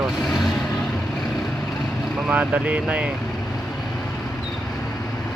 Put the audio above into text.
Mamadali na eh.